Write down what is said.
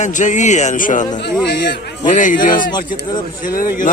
Bence iyi yani şu anda. İyi iyi. Nereye gidiyorsun? Marketlere, şeylere göre.